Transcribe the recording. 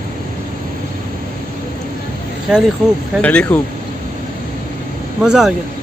खैली खूब, खैली खूब, मज़ा आ गया।